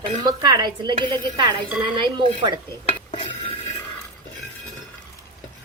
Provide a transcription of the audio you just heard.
आणि मग काढायचं, लगे लगे काढायचं नाही, नाही मऊ पडते.